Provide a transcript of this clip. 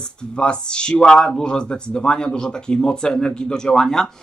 W Was siła, dużo zdecydowania, dużo takiej mocy, energii do działania.